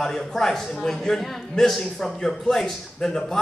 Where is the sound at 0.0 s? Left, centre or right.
Centre.